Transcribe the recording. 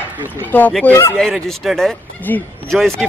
तो ये KCI registered है जी। जो इसकी।